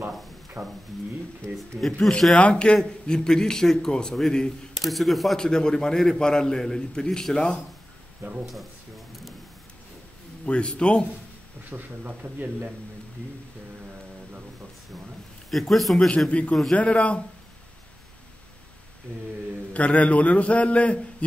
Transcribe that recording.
L'HD che spinge. E più c'è anche, gli impedisce che cosa? Vedi? Queste due facce devono rimanere parallele, gli impedisce la rotazione. Questo. Perciò c'è l'HD e l'MD che è la rotazione. E questo invece il vincolo genera? Carrello con le rotelle.